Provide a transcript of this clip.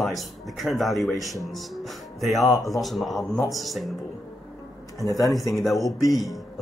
The current valuations, a lot of them are not sustainable. And if anything, there will be a